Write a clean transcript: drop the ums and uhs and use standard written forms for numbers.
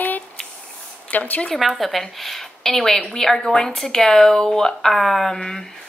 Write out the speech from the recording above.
Don't chew with your mouth open. Anyway, we are going to go,